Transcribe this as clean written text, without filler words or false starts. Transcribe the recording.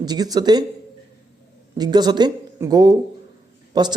জিজ্ঞাসতে গো।